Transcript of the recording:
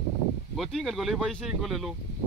Ngot ingen kole iboisie eng ole loo.